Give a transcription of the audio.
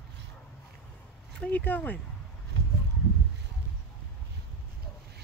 Where you going?